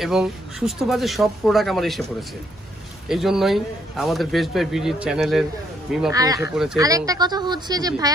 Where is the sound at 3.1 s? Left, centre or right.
Centre.